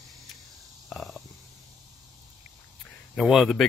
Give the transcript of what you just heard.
Now, one of the big